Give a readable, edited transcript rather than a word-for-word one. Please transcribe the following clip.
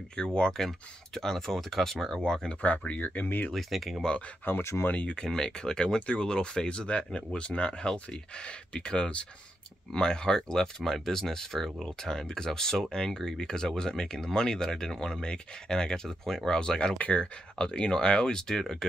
You're walking on the phone with the customer or walking the property, you're immediately thinking about how much money you can make. Like, I went through a little phase of that and it was not healthy because my heart left my business for a little time because I was so angry because I wasn't making the money that I didn't want to make. And I got to the point where I was like, I don't care. You know, I always did a good